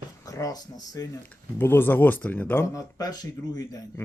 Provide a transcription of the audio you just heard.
Красна, синя. Було загострення, так? Да? На перший, другий день.